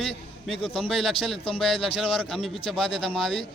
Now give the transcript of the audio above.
మీకు 90 లక్షలు 95 లక్షల వరకు అమ్మిపించే బాధ్యత మాది.